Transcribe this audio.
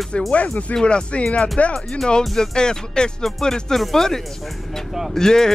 West and see what I seen out there. You know, just add some extra footage to the footage. Yeah.